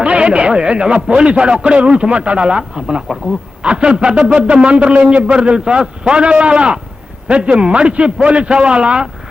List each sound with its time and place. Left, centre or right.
0.0 s a man's voice: right